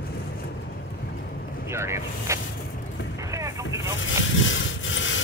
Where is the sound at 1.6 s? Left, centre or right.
Centre.